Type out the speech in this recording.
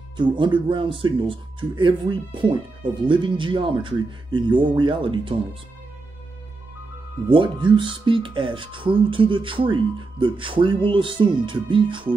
through underground signals to every point of living geometry in your reality tunnels. What you speak as true to the tree, the tree will assume to be true.